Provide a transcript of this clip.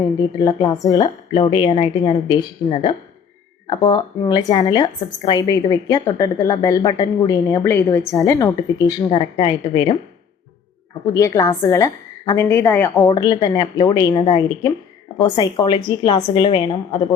വേണ്ടിയിട്ടുള്ള ക്ലാസ്സുകൾ അപ്ലോഡ് ചെയ്യാനായിട്ട് ഞാൻ ഉദ്ദേശിക്കുന്നത്. അപ്പോൾ നിങ്ങൾ ചാനൽ സബ്സ്ക്രൈബ് ചെയ്ത് വെക്കുക. തൊട്ടടുത്തുള്ള ബെൽ ബട്ടൺ കൂടി എനേബിൾ ചെയ്ത് വെച്ചാൽ നോട്ടിഫിക്കേഷൻ കറക്റ്റായിട്ട് വരും. പുതിയ ക്ലാസ്സുകൾ അതിന്റേതായ ഓർഡറിൽ തന്നെ അപ്ലോഡ് ചെയ്യുന്നതായിരിക്കും. അപ്പോൾ സൈക്കോളജി ക്ലാസ്സുകൾ വേണം, അതുപോലെ.